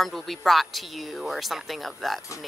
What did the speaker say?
Will be brought to you, or something of that nature.